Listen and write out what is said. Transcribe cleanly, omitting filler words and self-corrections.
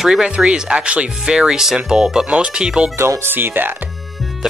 3x3 is actually very simple, but most people don't see that. The